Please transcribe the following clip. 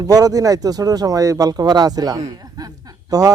বড়দিন আইতো ছোট সময় বালকপাড়া আসছিলাম, তখন।